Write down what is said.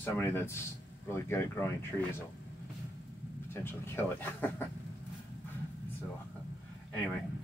Somebody that's really good at growing trees will potentially kill it. So anyway,